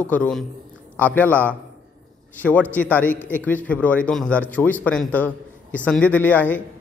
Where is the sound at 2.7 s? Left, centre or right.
Centre.